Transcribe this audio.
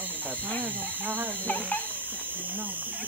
然后那时候，然后他就说，弄。